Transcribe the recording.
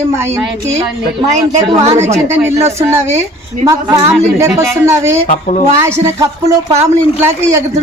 మా ఇంట్లోకి వాన వచ్చింటే నీళ్ళు వస్తున్నవి, మాకు పాములు ఇంట్లోకి వస్తున్నవి, వాసిన కప్పులు పాములు ఇంట్లోకి.